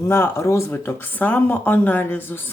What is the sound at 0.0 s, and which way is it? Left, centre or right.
Speech, left.